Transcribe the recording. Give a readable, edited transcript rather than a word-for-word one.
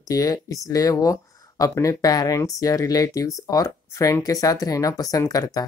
है, इसलिए वो अपने पेरेंट्स या रिलेटिव्स और फ्रेंड के साथ रहना पसंद करता है।